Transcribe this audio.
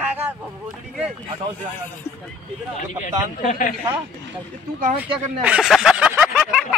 तू कहाँ क्या करना है?